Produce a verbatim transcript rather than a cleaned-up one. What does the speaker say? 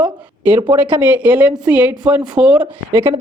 এরপর এখানে L M C eight point four এখানে।